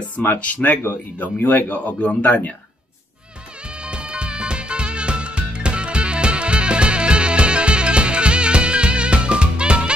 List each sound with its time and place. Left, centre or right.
0.2 s speech: left
3.8 s music: right